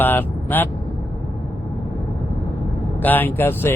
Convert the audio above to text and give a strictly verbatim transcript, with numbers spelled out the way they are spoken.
าดนัด การเกษ